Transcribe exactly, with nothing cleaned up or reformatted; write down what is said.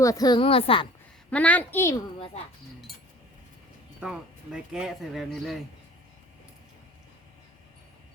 ทั่วถึงว่าสั่นมานานอิ่มว่าสั่น ต้องได้แกะใส่แบบนี้เลย